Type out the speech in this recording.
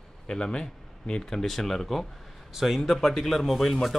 எல்லாமே நீட் கண்டிஷனில் இருக்கும். ஸோ இந்த பர்டிகுலர் மொபைல் மட்டும்.